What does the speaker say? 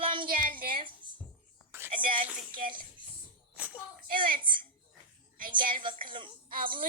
Ablam geldi. Hadi artık gel. Evet. Ay, gel bakalım. Abla.